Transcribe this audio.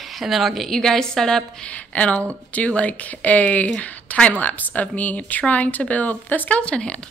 And then I'll get you guys set up and I'll do like a time lapse of me trying to build the skeleton hand.